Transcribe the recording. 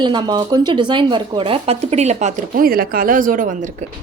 இதில் நம்ம கொஞ்சம் டிசைன் ஒர்க்கோட 10 படியில் பார்த்துருப்போம். இதில் கலர்ஸோடு வந்திருக்கு.